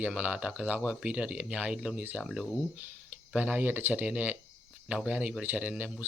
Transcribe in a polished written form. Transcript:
ရမလားဒါကစားကွက်ပေးတဲ့ဒီအများကြီးလုပ်နေစရာမလိုဘူး။ဗန်ဒိုက်ရဲ့တစ်ချက်တည်းနဲ့နောက်တန်းနေပြီးတစ်ချက်တည်းနဲ့မူ။